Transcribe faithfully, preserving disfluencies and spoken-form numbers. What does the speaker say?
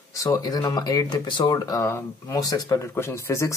So ಇದು ನಮ್ಮ eighth episode, most expected questions physics.